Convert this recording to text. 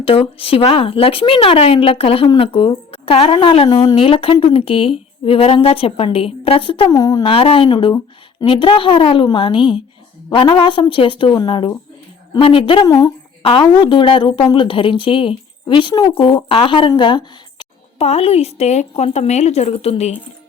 తో శివ, లక్ష్మీనారాయణుల కలహమునకు కారణాలను నీలకంఠునికి వివరంగా చెప్పండి. ప్రస్తుతము నారాయణుడు నిద్రాహారాలు మాని వనవాసం చేస్తూ ఉన్నాడు. మనిద్దరము ఆవు దూడ రూపములు ధరించి విష్ణువుకు ఆహారంగా పాలు ఇస్తే కొంత మేలు జరుగుతుంది.